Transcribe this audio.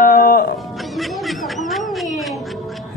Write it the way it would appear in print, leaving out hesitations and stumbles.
Bisa menangis.